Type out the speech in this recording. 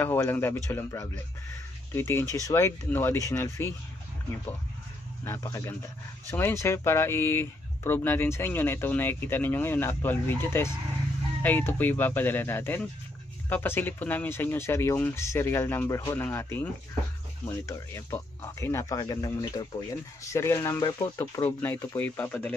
Walang damage, walang problem. 20 inches wide, no additional fee. Yun po. Napakaganda. So ngayon sir, para i-prove natin sa inyo na itong nakikita ninyo ngayon na actual video test, ay ito po ipapadala natin. Papasilip po namin sa inyo sir yung serial number ho ng ating monitor. Ayan po. Okay, napakagandang monitor po yan. Serial number po to prove na ito po ipapadala.